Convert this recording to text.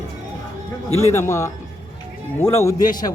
ಇಲ್ಲಿ ನಮ್ಮ ಮೂಲ ಉದ್ದೇಶ.